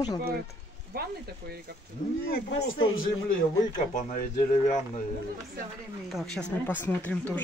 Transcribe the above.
Можно будет? Ванной такой или как? Не, просто в земле выкопанные деревянные. Так, сейчас мы посмотрим тоже.